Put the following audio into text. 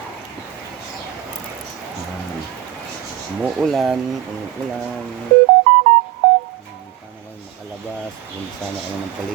Ayan. Umuulan, umuulan. Sana kami makalabas. Punta sana kami ng palengke.